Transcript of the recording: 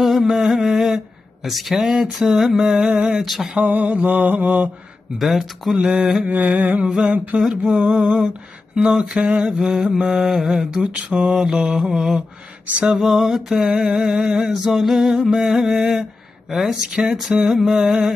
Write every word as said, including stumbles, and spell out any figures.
Ez ketime çi hala, dert kulem ve pirbun nakevime du çala. Sevate zalime ez ketime.